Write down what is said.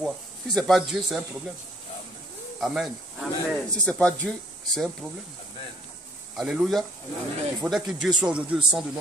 Si ce n'est pas Dieu, c'est un problème. Amen. Amen. Si ce n'est pas Dieu, c'est un problème. Amen. Alléluia. Amen. Il faudrait que Dieu soit aujourd'hui au centre de notre